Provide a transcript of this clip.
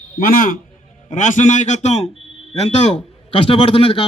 మన రాష్ట్ర నాయకత్వం ఎంతో కష్టపడుతున్నది.